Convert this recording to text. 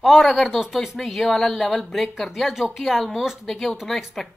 और अगर दोस्तों इसने ये वाला लेवल ब्रेक कर दिया, जो कि ऑलमोस्ट देखिए उतना एक्सपेक्टेड।